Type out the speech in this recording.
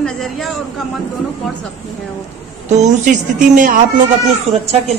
नजरिया और उनका मन दोनों पढ़ सकती हैं वो। तो उस स्थिति में आप लोग अपनी सुरक्षा के